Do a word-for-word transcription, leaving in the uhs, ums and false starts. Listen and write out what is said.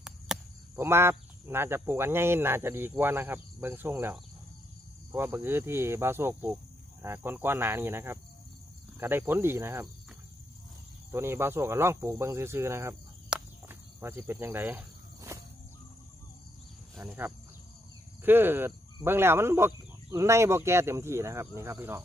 ผมว่าน่าจะปลูกอันใหญ่น่าจะดีกว่านะครับ เบิ่งทรงแล้ว เพราะว่าบักอื้อที่บ่าวโชคปลูก อ่าก้อนๆหนานี่นะครับ ก็ได้ผลดีนะครับ ตัวนี้บ่าวโชคก็ลองปลูกเบิ่งซื่อๆนะครับ ว่าสิเป็นยังไง อันนี้ครับ คือเบิ่งแล้วมันบ่ในบ่แก่เต็มที่นะครับ นี่ครับพี่น้อง